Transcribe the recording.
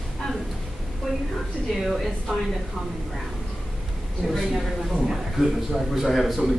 What you have to do is find a common ground to bring everyone Oh my together. goodness, I wish I had so many.